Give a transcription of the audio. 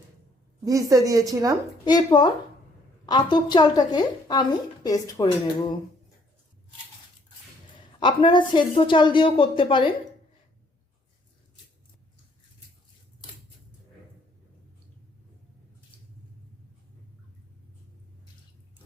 ভিজতে দিয়েছিলাম। এরপর আতপ চালটাকে আমি পেস্ট করে নেব। আপনারা সেদ্ধ চাল দিয়েও করতে পারেন।